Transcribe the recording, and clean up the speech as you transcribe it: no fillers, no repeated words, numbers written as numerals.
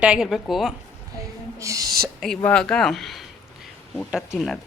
ಆಗಿರಬೇಕು. ಇವಾಗ ಊಟ ತಿನ್ನೋದು.